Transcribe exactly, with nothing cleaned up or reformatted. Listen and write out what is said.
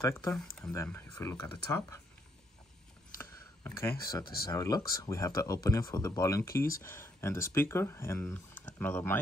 Protector. And then if we look at the top, okay, so this is how it looks. We have the opening for the volume keys and the speaker and another mic.